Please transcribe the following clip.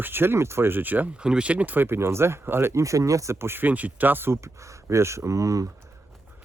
Chcieli mieć twoje życie, oni by chcieli mieć twoje pieniądze, ale im się nie chce poświęcić czasu, wiesz,